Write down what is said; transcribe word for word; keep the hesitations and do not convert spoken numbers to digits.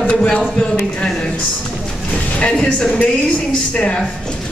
Of the Wealth Building Annex and his amazing staff.